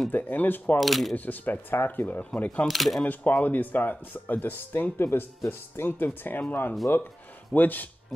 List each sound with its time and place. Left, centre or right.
0.1 s speech: left
0.7 s speech: centre
1.1 s speech: left
2.7 s speech: centre
3.0 s speech: left